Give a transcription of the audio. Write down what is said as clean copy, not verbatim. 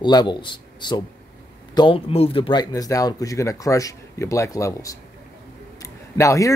levels. So don't move the brightness down because you're going to crush your black levels. Now here.